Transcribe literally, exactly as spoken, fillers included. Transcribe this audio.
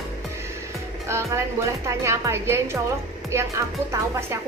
Uh, kalian boleh tanya apa aja, insya Allah yang aku tahu pasti aku.